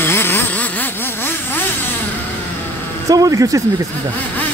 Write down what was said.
서보도 교체했으면 좋겠습니다.